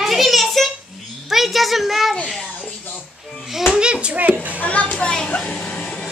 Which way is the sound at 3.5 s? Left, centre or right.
Centre.